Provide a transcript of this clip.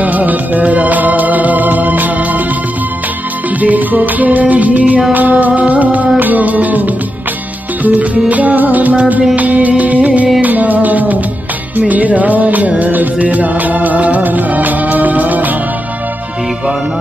तराना। देखो कहीं यारो ठुकरा न देना मेरा नजराना। दीवाना।